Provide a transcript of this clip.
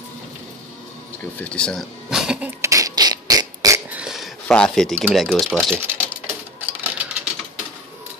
Let's go 50 cent. 5.50. Give me that Ghostbuster.